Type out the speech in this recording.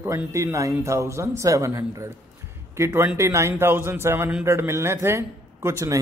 29,700 कि 29,700 मिलने थे, कुछ नहीं।